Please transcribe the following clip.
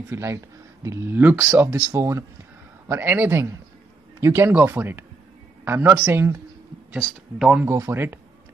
If you liked the looks of this phone or anything, you can go for it. I'm not saying just don't go for it.